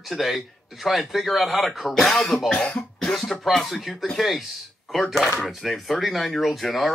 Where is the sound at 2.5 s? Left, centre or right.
Centre.